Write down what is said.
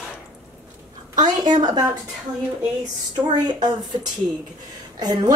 I am about to tell you a story of fatigue. And